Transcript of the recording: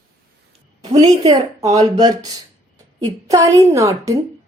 புனிதர் Albert Italy நாட்டின்